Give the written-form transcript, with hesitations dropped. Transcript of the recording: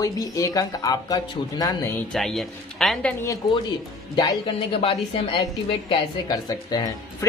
भी एक अंक आपका छूटना नहीं चाहिए। एंड then ये कोड डायल करने के बाद इसे हम एक्टिवेट कैसे कर सकते हैं।